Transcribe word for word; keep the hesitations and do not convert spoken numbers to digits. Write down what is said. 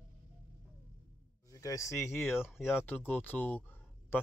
As you guys see here, you have to go to